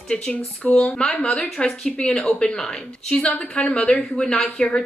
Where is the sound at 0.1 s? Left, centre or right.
Centre.